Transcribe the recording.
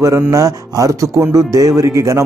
ದೇವರನ್ನ ಅರ್ಥಕೊಂಡು ದೇವರಿಗೆ ಘನ.